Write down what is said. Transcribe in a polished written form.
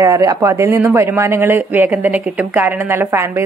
അപ്പോൾ അതിൽ നിന്നും വരുമാനങ്ങൾ വേഗം തന്നെ കിട്ടും. കാരണം നല്ല ഫാൻ ബേസ്.